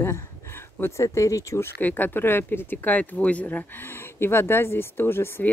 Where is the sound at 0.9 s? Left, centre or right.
Left.